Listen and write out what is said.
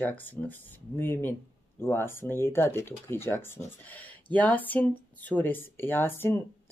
Okuyacaksınız. Mümin duasını 7 adet okuyacaksınız. Yasin suresi, Yasin.